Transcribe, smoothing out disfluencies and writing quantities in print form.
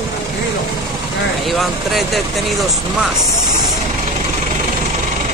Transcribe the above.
Ahí van tres detenidos más.